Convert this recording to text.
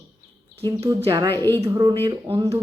কিন্তু যারা এই ধরনের অন্ধ।